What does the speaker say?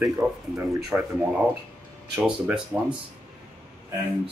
Think of, and then we tried them all out, chose the best ones, and